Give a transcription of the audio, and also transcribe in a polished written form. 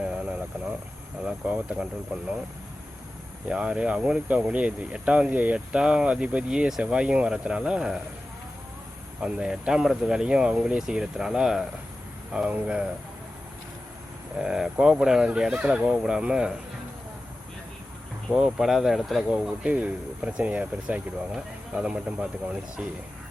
லக்கணம். அதான் கோபத்தை கண்ட்ரோல் பண்ணணும். யார் அவங்களுக்கு அவங்களே இது எட்டாம் அதிபதியே செவ்வாயும் வரதுனால அந்த எட்டாம் இடத்து வேலையும் அவங்களே செய்கிறதுனால அவங்க கோவப்பட வேண்டிய இடத்துல கோவப்படாமல் கோவப்படாத இடத்துல கோவப்பட்டு பிரச்சனையை பெருசாக்கிடுவாங்க. அதை மட்டும் பார்த்து கவனித்து.